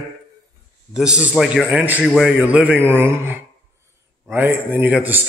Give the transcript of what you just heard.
This is like your entryway, your living room, right? And then you got the